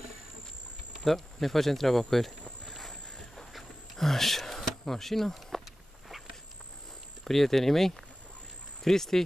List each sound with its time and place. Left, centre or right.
1.0 s speech: centre
2.7 s a sound: centre
4.8 s speech: centre
7.2 s speech: centre